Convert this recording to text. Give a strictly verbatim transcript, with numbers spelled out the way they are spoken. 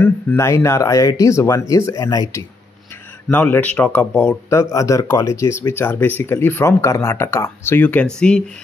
Nine are I I Ts, one is N I T. Now let's talk about the other colleges which are basically from Karnataka. So you can see